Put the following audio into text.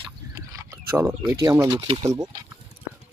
চলো এটি আমরা লুকিয়ে ফেলবো।